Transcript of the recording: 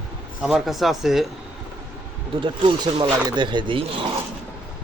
আমার কাছে আছে দুটা টুলসের মাল, আগে দেখাই দিই।